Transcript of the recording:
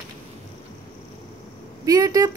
Beauty.